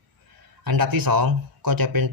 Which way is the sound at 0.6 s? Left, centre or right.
Right.